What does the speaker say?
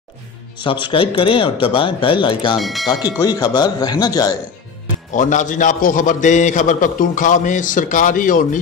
Subscribe करें और दबाएं बेल आइकन ताकि कोई खबर रह न जाए। और नाज़रीन, आपको खबर दें, खैबर पख्तूनख्वा में सरकारी और।